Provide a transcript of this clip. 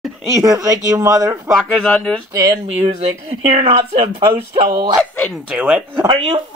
You think you motherfuckers understand music? You're not supposed to listen to it. Are you